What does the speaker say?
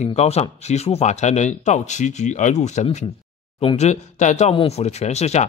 品高尚，其书法才能造其极而入神品。总之，在赵孟頫的诠释下，